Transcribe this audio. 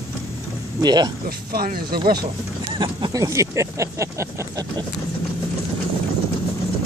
Yeah. The fun is the whistle. Yeah.